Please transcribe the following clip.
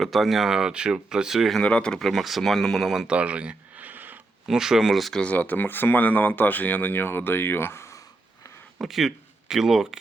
Питання, чи працює генератор при максимальному навантаженні. Ну, що я можу сказати? Максимальне навантаження на нього даю. Ну, кіло.